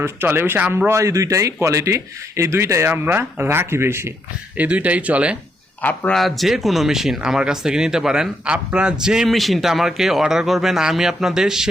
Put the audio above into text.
চলে বেশি। আমরা এই দুইটাই কোয়ালিটি, এই দুইটাই আমরা রাখি বেশি, এই দুইটাই চলে। আপনারা যে কোনো মেশিন আমার কাছ থেকে নিতে পারেন। আপনারা যে মেশিনটা আমাকে অর্ডার করবেন, আমি আপনাদের।